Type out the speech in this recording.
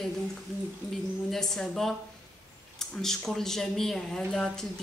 Donc بالمناسبة نشكر الجميع على.